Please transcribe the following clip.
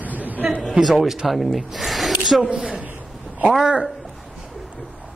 He's always timing me. So our